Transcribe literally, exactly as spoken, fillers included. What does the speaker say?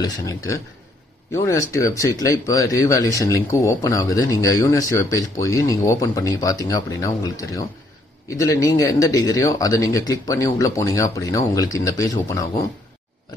Link university வெப்சைட்டில் இப்போ revaluation link open ஆகுது. நீங்கள் யூனிவர்சிட்டி வெப்பேஜ் போய் நீங்கள் ஓப்பன் பண்ணி பார்த்தீங்க அப்படின்னா உங்களுக்கு தெரியும். இதில் நீங்கள் எந்த டிகிரியோ அதை நீங்கள் கிளிக் பண்ணி உள்ளே போனீங்க அப்படின்னா உங்களுக்கு இந்த பேஜ் ஓப்பன் ஆகும்.